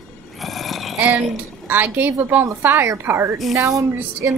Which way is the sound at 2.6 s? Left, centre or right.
Right.